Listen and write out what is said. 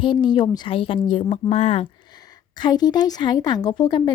ทศนิยมใช้กันเยอะมากๆ ใครที่ได้ใช้ต่างก็พูดกันเป็น